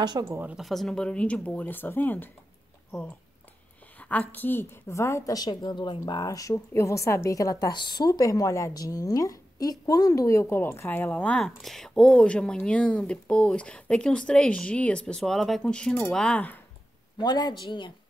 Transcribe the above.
Agora, tá fazendo um barulhinho de bolhas, tá vendo? Ó. Aqui vai tá chegando lá embaixo, eu vou saber que ela tá super molhadinha. E quando eu colocar ela lá, hoje, amanhã, depois, daqui uns 3 dias, pessoal, ela vai continuar molhadinha.